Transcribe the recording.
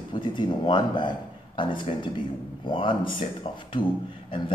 Put it in one bag and it's going to be one set of two, and